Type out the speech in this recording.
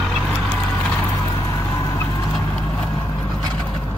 (no speech)